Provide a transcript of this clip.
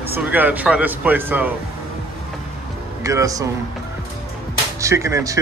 So we gotta try this place out. Get us some chicken and chips.